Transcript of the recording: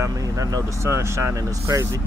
I mean, I know the sun shining is crazy.